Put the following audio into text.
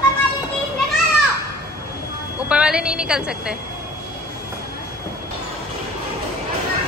ऊपर वाले नहीं निकल सकते।